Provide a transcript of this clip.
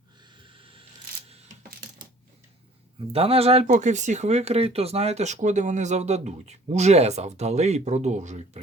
Да, на жаль, поки всіх викриють, то, знаєте, шкоди вони завдадуть. Уже завдали і продовжують.